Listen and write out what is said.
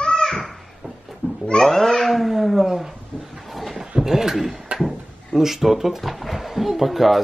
Вау! Эбби. Ну что тут? Показывай.